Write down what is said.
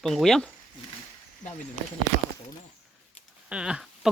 Pangguyam? Dami doon na, sanay pa ako na. Ah, pag.